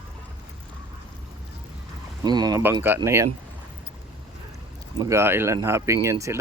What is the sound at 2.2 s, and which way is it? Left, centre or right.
Speech, centre.